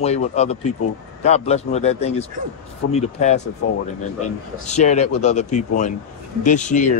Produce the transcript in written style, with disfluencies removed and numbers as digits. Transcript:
Way with other people. God bless me with that thing is for me to pass it forward and share that with other people. And this year,